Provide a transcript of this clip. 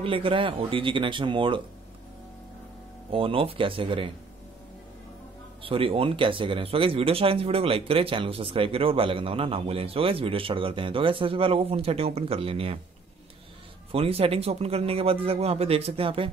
लेकर आए OTG connection mode on off कैसे करें, सॉरी ऑन कैसे करें। So guys video start, video को लाइक करें, चैनल को सब्सक्राइब करें और बेल आइकन दबाना ना भूलें। So guys video start करते हैं। तो गाइस सबसे पहले आपको phone setting open कर लेनी है। फोन की सेटिंग्स ओपन करने के बाद आपको यहाँ पे देख सकते हैं, यहाँ पे।